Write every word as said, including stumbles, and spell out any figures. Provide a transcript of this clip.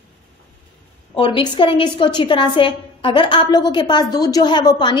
और मिक्स करेंगे इसको अच्छी तरह से। अगर आप लोगों के पास दूध जो है वो पानी।